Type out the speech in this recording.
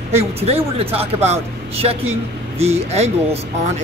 Hey, today we're going to talk about checking the angles on a